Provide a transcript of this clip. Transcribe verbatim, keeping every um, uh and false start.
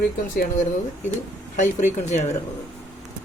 ഫ്രീക്വൻസിയാണ് വരുന്നത്, ഇത് ഹൈ ഫ്രീക്വൻസിയാണ് വരുന്നത്.